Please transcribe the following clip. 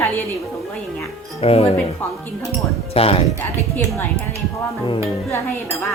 ชาลีอเนกประสงค์ก็อย่างเงี้ย เออ มันเป็นของกินทั้งหมด ใช่ แต่อาจจะเค็มหน่อยแค่นั้นเองเพราะว่ามัน อืม เพื่อให้แบบว่า